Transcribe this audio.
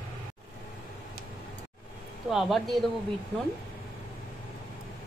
তো আবার দিয়ে দেবো বিট নুন।